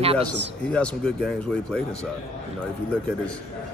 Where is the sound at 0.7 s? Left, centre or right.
Centre.